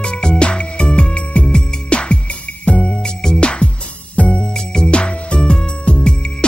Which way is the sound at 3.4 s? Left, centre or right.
Left.